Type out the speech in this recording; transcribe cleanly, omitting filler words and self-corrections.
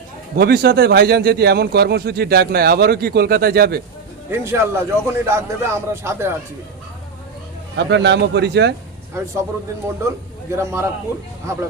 ভবিষ্যতে ভাইজান যদি এমন কর্মসূচি ডাক নেয়, আবারও কি কলকাতায় যাবে? ইনশাআল্লাহ, যখনই ডাক দেবে আমরা সাথে আছি। আপনার নাম ও পরিচয়? আমি সফরউদ্দিন মন্ডল, গ্রাম মারাকপুর, হাবড়া।